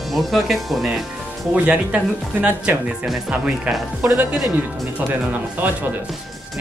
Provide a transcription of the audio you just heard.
僕は結構ね、こうやりたくなっちゃうんですよね、寒いから。これだけで見るとね、袖の長さはちょうど良さそうですね。